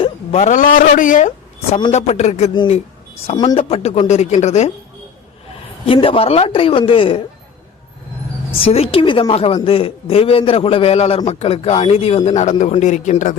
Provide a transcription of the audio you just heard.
வரலாறோடைய சம்பந்தப்பட்டு கொண்டிருக்கின்றது. இந்த வரலாற்றை வந்து சிதைக்கும் விதமாக வந்து தேவேந்திர குல வேளாளர் மக்களுக்கு அநீதி வந்து நடந்து கொண்டிருக்கின்றது.